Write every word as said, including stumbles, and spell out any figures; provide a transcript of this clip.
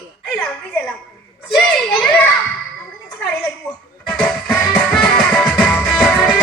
I love you ചെല്ലാം. നമുക്ക് തിരിച്ച് കടയിലേക്ക് പോവാം.